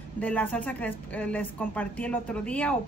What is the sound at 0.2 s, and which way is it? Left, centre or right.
A woman's voice, centre.